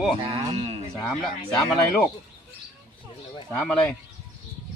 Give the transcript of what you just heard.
สาม สามละสามอะไรลูก สามอะไร